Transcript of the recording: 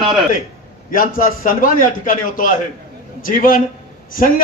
यांचा सन्मान या ठिकाणी होतो आहे. जीवन संघ.